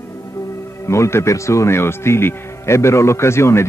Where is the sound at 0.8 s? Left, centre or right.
Left.